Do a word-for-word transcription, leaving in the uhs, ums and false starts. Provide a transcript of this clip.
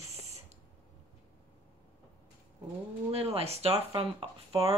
Little, I start from far.